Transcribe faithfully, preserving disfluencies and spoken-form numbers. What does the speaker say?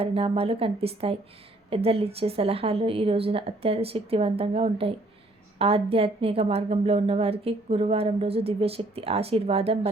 పరిణామాలు కనిపిస్తాయి. పెద్దలు ఇచ్చే సలహాలు ఈ రోజున అత్యంత శక్తివంతంగా ఉంటాయి. ఆధ్యాత్మిక మార్గంలో ఉన్నవారికి గురువారం రోజు దివ్యశక్తి ఆశీర్వాదం.